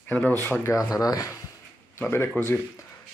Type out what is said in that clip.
E l'abbiamo sfangata, dai. Va bene così.